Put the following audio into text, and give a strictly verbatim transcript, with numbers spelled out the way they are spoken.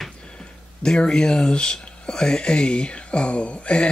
There is a, a uh,